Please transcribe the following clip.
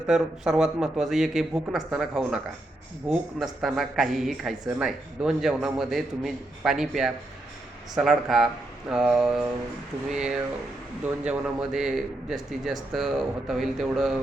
तर सर्वात महत्त्वाचं एक आहे, भूक नसताना खाऊ नका. भूक नसताना काहीही खायचं नाही. दोन जेवणामध्ये तुम्ही पाणी प्या, सलाड खा. तुम्ही दोन जेवणामध्ये जास्तीत जास्त होता होईल तेवढं.